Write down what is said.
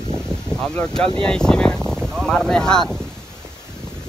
हम लोग चल दिए इसी में मारने हाथ।